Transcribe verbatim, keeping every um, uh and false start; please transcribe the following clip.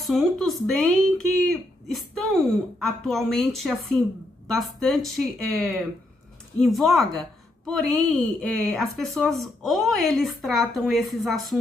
Assuntos bem que estão atualmente assim bastante é, em voga, porém é, as pessoas ou eles tratam esses assuntos.